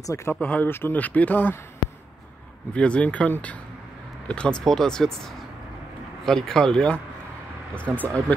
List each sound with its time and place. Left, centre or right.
0.0 s speech: left
0.4 s speech: centre
0.7 s speech: left
0.9 s speech: left
2.7 s speech: centre
7.9 s speech: centre